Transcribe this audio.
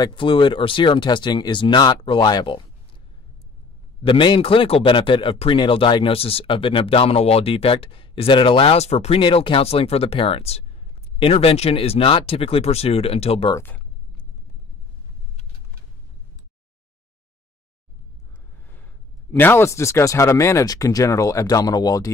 Fluid or serum testing is not reliable. The main clinical benefit of prenatal diagnosis of an abdominal wall defect is that it allows for prenatal counseling for the parents. Intervention is not typically pursued until birth. Now let's discuss how to manage congenital abdominal wall defects.